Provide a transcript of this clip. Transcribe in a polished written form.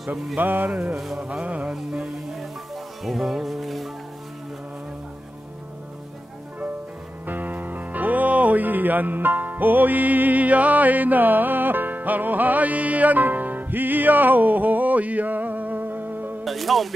以后我们。